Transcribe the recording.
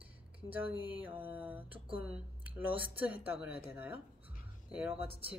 굉장히 조금 rust 했다 그래야 되나요? 네, 여러 가지.